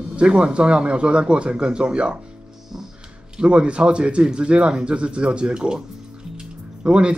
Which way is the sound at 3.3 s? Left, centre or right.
Right.